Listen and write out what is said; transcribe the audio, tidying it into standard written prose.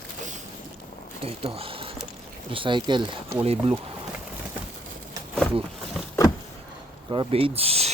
Ito. Recycle, kulay blue. Garbage.